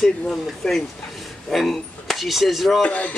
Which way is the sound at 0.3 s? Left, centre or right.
Centre.